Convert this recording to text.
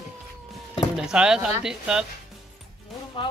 తినుడే. Sai Shanti sir.